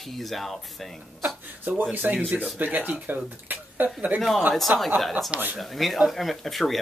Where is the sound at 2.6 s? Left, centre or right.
Right.